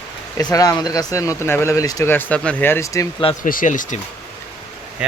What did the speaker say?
এছাড়া আমাদের কাছে নতুন অ্যাভেলেবেল স্টক আসছে আপনার hair steam plus facial steam.